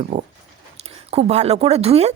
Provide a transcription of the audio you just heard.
খুব ভালো করে ধুয়ে।